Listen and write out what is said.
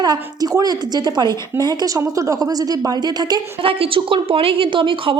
কী করে যেতে পারে? মেহেকের সমস্ত ডকুমেন্টস যদি বাড়িতে থাকে, তারা কিছুক্ষণ পরেই কিন্তু আমি খবর।